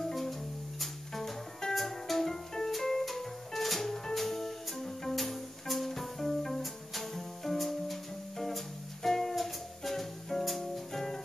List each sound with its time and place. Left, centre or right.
0.0 s music: centre